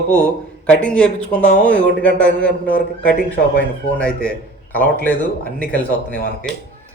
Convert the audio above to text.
Cutting చేయించుకుందాము 1 గంట అనుకునే వరకు కటింగ్ షాప్ అయిన ఫోన్ అయితే కలవట్లేదు. అన్నీ కలిసి వస్తున్నాయి మనకి.